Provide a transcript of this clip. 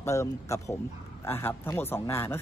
เติมกับผมนะครับทั้งหมด 2 งานก็